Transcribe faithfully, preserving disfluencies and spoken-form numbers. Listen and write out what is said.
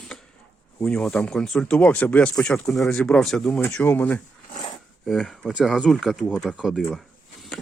У нього там консультувався, бо я спочатку не розібрався, думаю, чого в мене е, оця газулька туго так ходила.